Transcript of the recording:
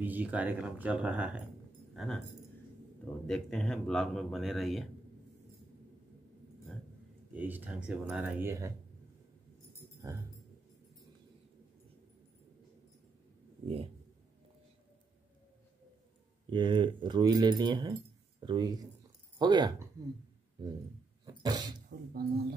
Busy कार्यक्रम चल रहा है, है ना। तो देखते हैं, ब्लॉग में बने रहिए। ये इस ढंग से बना रहा ये है। हाँ, ये रुई ले लिए हैं, रुई हो गया।